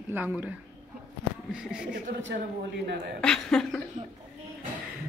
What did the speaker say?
लांगुर है। ये तो बेचारा बोल ही ना रहा है।